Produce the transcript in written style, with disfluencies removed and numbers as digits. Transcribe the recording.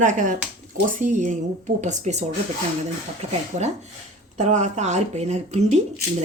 కోసి ఉప్పు పసుపు వేసి ఉడకబెట్టాం కదండి పొట్లకాయ కూర. తర్వాత ఆరిపోయిన పిండి ఇందులో.